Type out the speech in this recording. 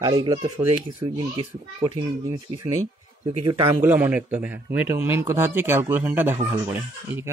আর এইগুলো তো সোজাই, কিছু কঠিন জিনিস কিছু নেই, তো কিছু টার্মগুলো মনে রাখতে হবে। হ্যাঁ, মেন কথা হচ্ছে ক্যালকুলেশনটা দেখো ভালো করে। এই।